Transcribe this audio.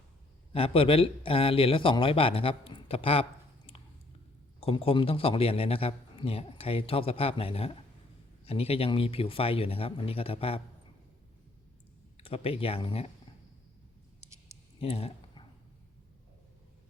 เปิดไว้เหรียญละ200 บาทนะครับสภาพ คมๆทั้งสองเหรียญเลยนะครับเนี่ยใครชอบสภาพไหนนะฮะ อันนี้ก็ยังมีผิวไฟอยู่นะครับ อันนี้ก็สภาพ ก็เป็นอีกอย่างหนึ่งฮะ นี่นะฮะ